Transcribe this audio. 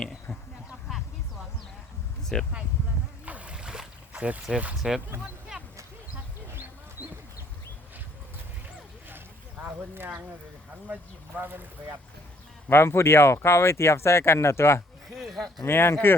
เสร็จ เสร็จ เสร็จ เสร็จ ถ้าเพิ่นย่างหันมายิ้มว่าเป็นแฝด ว่ามันผู้เดียว เขาเอาไว้เทียบใส่กันน่ะตัว คือครับ แม่นคือ